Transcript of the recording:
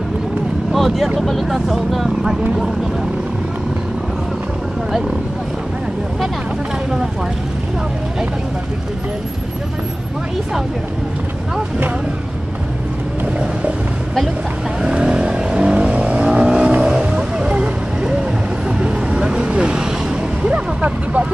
Oh, di ato balutan sa una. Ay, Kana, Saan tayo mga kwan? I think barbecue din. Mga isaw dira. Tawag dira. Balot sa ta. Dira ka di ba?